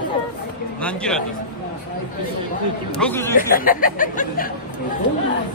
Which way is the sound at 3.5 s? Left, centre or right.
Left.